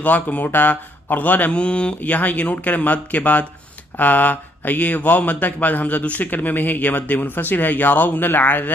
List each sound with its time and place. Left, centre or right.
0.0 s speech: left
1.5 s speech: centre